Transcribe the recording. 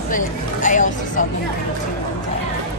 But I also saw them one time.